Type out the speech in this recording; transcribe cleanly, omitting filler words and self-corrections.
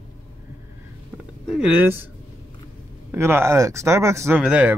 Look at this. Look at all that. Starbucks is over there,